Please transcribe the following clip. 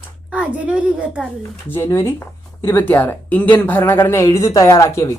ജനുവരി 26. ജനുവരി 26. Indian ഭരണഘടന എഴുതി തയ്യാറാക്കിയ വ്യക്തി?